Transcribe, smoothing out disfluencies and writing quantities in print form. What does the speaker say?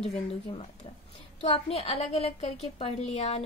बिंदु की मात्रा। तो आपने अलग अलग करके पढ़ लिया।